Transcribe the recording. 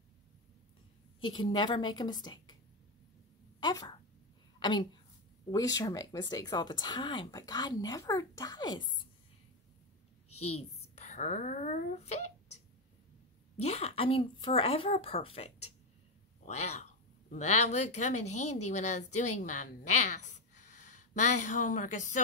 He can never make a mistake. Ever. I mean, we sure make mistakes all the time, but God never does. He's perfect? Yeah, I mean, forever perfect. Wow, that would come in handy when I was doing my math. My homework is so